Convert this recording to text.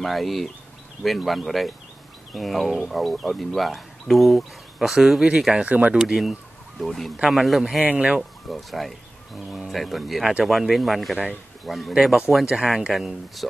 มาอี้เว้นวันก็ได้ เอาดินว่า ดูก็คือวิธีการก็คือมาดูดิน ดูดิน ถ้ามันเริ่มแห้งแล้ว ก็ใส่ ใส่ตอนเย็น อาจจะวันเว้นวันก็ได้ วันเว้น แต่บ่ควรจะห่างกัน